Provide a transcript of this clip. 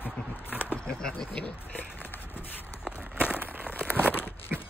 Get out of here.